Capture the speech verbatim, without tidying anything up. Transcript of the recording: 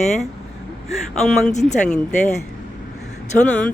엉망진창인데 저는.